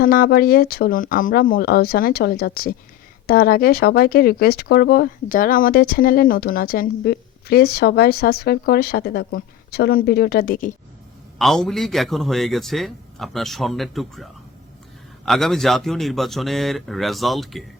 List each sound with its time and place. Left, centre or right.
0.0 s speech: left
11.3 s speech: centre